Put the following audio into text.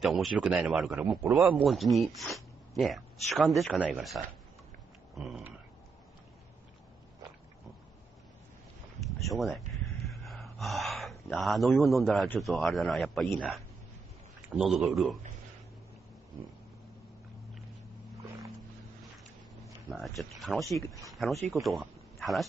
て面白くないのもあるから、もうこれはもう本当に、ね、主観でしかないからさ。うん。しょうがない。はあ、飲み物飲んだらちょっとあれだな、やっぱいいな。喉が潤う。うん。まあちょっと楽しいことを話し